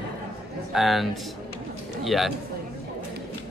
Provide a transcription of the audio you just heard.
And yeah.